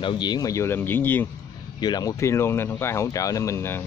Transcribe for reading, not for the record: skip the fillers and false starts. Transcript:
Đạo diễn mà vừa làm diễn viên vừa làm quay phim luôn nên không có ai hỗ trợ, nên mình.